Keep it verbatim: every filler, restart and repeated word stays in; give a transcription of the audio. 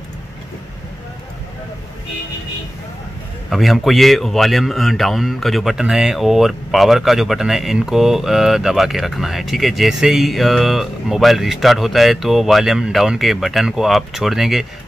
अभी हमको ये वॉल्यूम डाउन का जो बटन है और पावर का जो बटन है इनको दबा के रखना है, ठीक है। जैसे ही मोबाइल रिस्टार्ट होता है तो वॉल्यूम डाउन के बटन को आप छोड़ देंगे।